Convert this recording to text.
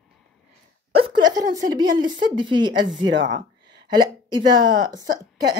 اذكر أثرا سلبيا للسد في الزراعة. هلا إذا.